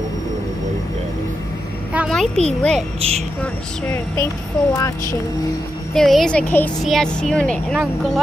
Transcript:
That might be Rich. Not sure. Thanks for watching. There is a KCS unit, and I'm glad.